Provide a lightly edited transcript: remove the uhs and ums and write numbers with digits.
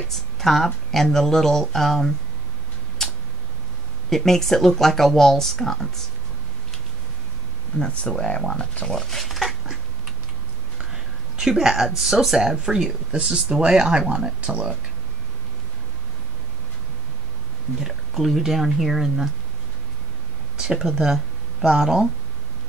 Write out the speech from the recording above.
Top and the little, it makes it look like a wall sconce. And that's the way I want it to look. Too bad, so sad for you. This is the way I want it to look. Get our glue down here in the tip of the bottle.